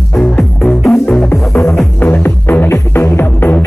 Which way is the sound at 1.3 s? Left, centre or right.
Left.